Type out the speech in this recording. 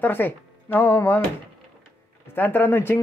14. No mames. Está entrando un chingo.